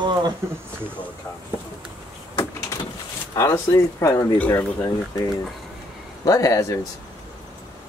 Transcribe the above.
It's gonna call the cops or something. Honestly, it probably wouldn't be a terrible thing if they... Lead hazards.